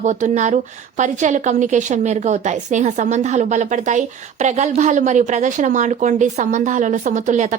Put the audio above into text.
కాబోతున్నారు. పరిచయాలు, కమ్యూనికేషన్ మెరుగవుతాయి. స్నేహ సంబంధాలు బలపడతాయి. ప్రగల్భాలు మరియు ప్రదర్శన మానుకోండి. సంబంధాలలో సమతుల్యత.